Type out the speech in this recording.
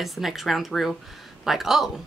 The next round through, like, oh,